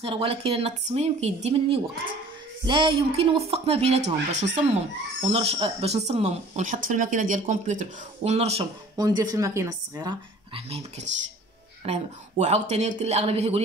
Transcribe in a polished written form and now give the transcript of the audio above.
ولكن أنا التصميم كيدي مني وقت، لا يمكن نوفق ما بيناتهم باش نصمم ونحط في الماكينة ديال الكمبيوتر ونرشم وندير في الماكينة الصغيرة، راه ما يمكنش. راه وعاوتاني الأغلبية كيقول.